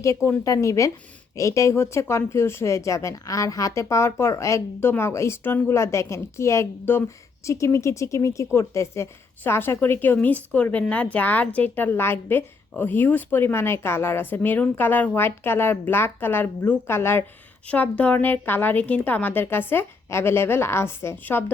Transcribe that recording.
কোনটা নেবেন এটাই হচ্ছে কনফিউজ হয়ে যাবেন। আর হাতে পাওয়ার পর একদম স্টোনগুলো দেখেন কি একদম চিকিমিকি চিকিমিকি করতেছে। সো আশা করি কেউ মিস করবেন না, যার যেটা লাগবে। হিউজ পরিমাণে কালার আছে, maroon colour, white colour, black colour, blue colour, সব ধরনের কালারই কিন্তু আমাদের কাছে অ্যাভেলেবেল আছে সব।